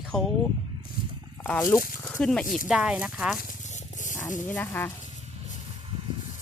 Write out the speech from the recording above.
เขา ลุกขึ้นมาอีกได้นะคะ อันนี้นะคะ